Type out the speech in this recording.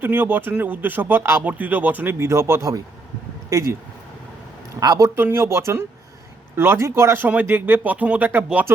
বচনের উদ্দেশ্যপদ, আবর্তিত বচনে বিধেয়পদ হবে। এই যে আবর্তনীয় বচন লজিক করার সময় দেখবে প্রথমত একটা বচন।